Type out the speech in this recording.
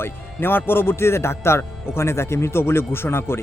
নেওয়ার পরবর্তীতে ডাক্তার ওখানে তাকে মৃত বলে ঘোষণা করে।